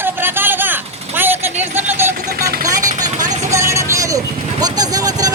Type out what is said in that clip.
రకాలుగా మా యొక్క నిరసనలు తెలుపుతున్నాం, కానీ మనసు కలగడం లేదు. కొత్త సంవత్సరం.